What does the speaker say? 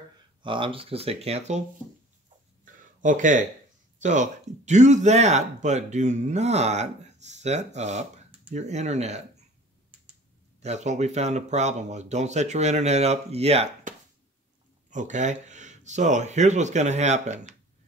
I'm just going to say cancel. Okay, so do that, but do not set up your internet. That's what we found the problem was. Don't set your internet up yet. Okay, so here's what's going to happen.